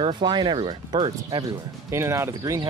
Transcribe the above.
They were flying everywhere, birds everywhere, in and out of the greenhouse.